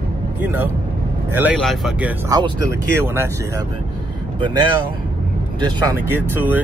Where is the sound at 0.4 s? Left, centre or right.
Centre.